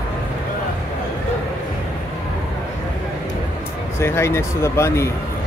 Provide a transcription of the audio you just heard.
Say hi next to the bunny.